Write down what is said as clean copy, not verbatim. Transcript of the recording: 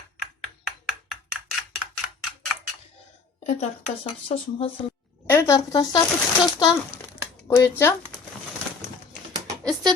Evet arkadaşlar, sosum hazır. Evet arkadaşlar, bu sostan koyacağım.